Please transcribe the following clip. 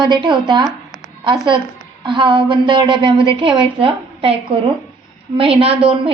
मध्ये ठेवता असंच हवाबंद डब्यामध्ये ठेवायचं पॅक करून, महिना 2 महिने.